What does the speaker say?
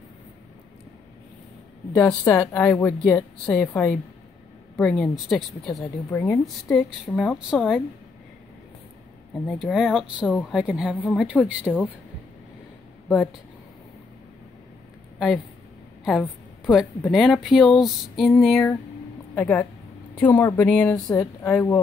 Dust that I would get, say, if I bring in sticks, because I do bring in sticks from outside, and they dry out so I can have them for my twig stove. But I have put banana peels in there. I got two more bananas that I will.